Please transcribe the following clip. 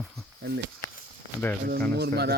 ಅಲ್ಲಿ. ಅದೇ ಅದೇ. ಅದೊಂದು ಮೂರು ಮರ.